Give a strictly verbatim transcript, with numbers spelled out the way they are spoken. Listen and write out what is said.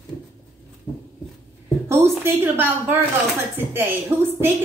Who's thinking about Virgo for today? Who's thinking